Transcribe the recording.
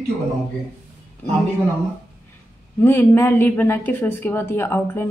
क्यों बनाओगे? आप नहीं बनाओ ना। नहीं, मैं लिप बना के फिर उसके बाद ये आउटलाइन।